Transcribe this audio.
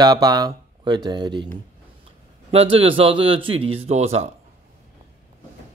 加8会等于0。那这个时候这个距离是多少？